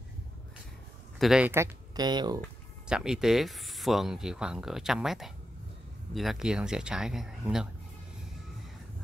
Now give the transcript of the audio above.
Từ đây cách cái trạm y tế phường chỉ khoảng cỡ 100 mét này. Đi ra kia xong rẽ trái cái nơi.